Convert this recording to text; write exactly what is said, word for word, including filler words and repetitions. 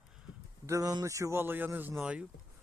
Де вона ночувала, я не знаю.